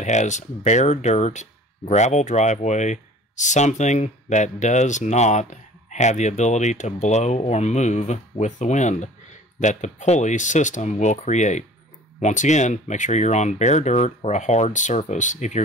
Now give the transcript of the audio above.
Has bare dirt, gravel driveway, something that does not have the ability to blow or move with the wind that the pulley system will create. Once again, make sure you're on bare dirt or a hard surface. If you're